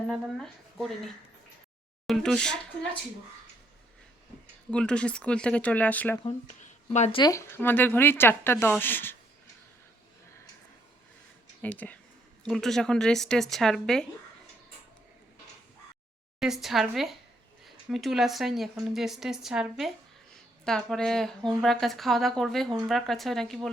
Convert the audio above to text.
রান্না টান্না করে নি। গুলটুস খোলা ছিল। গুলটুস স্কুল থেকে চলে আসলো। এখন বাজে আমাদের ঘড়ি 4:10। এই যে গুলটুস এখন ড্রেস টেস ছাড়বে, ড্রেস ছাড়বে। আমি চুল আশ্রয়নি এখন, ড্রেস টেস ছাড়বে, তারপরে হোমওয়ার্ক আছে, খাওয়া দাওয়া করবে, হোমওয়ার্ক আছে নাকি।